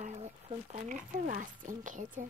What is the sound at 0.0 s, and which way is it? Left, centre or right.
Speech, right.